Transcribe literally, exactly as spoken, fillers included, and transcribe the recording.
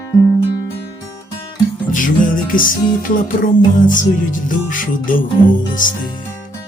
Джмелики світла промацують душу до голости.